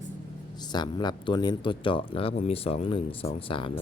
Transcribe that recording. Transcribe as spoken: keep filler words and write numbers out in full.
สำหรับตัวเน้นตัวเจาะนะครับผมมี สอง หนึ่ง สอง สาม